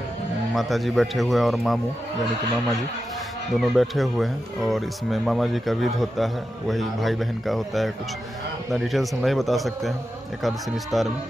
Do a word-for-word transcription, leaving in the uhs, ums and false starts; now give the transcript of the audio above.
माता जी बैठे हुए हैं और मामू यानी कि मामा जी दोनों बैठे हुए हैं। और इसमें मामा जी का विध होता है, वही भाई बहन का होता है। कुछ उतना डिटेल्स हम नहीं बता सकते हैं एकादशी निस्तार में।